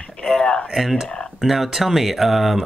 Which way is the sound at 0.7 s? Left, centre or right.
Centre.